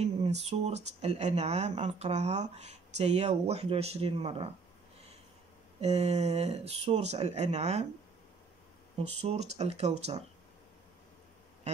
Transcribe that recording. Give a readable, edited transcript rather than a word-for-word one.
من سورة الأنعام، أنقراها تيا 21 مرة. سورة الأنعام وسورة الكوثر.